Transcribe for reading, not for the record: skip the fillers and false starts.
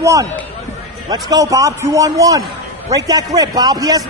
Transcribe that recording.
One. Let's go, Bob. 2 on 1. Break that grip, Bob. He has.